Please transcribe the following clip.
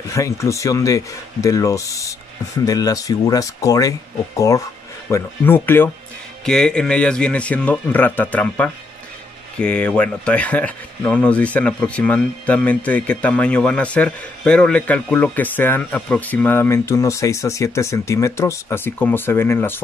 La inclusión de las figuras core o core, bueno, núcleo, que en ellas viene siendo Ratatrampa, que bueno, todavía no nos dicen aproximadamente de qué tamaño van a ser, pero le calculo que sean aproximadamente unos 6 a 7 centímetros, así como se ven en las